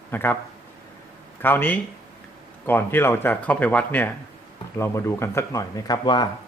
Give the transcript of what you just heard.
นะครับ คราวนี้ก่อนที่เราจะเข้าไปวัดเนี่ย เรามาดูกันสักหน่อยไหมครับว่า